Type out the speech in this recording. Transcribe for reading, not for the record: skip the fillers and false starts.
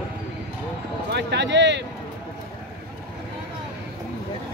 Tajib.